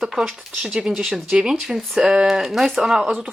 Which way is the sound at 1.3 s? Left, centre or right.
Centre.